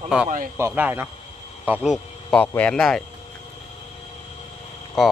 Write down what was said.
ปอกได้เนาะ ปอกลูกปอกแหวนได้ ก็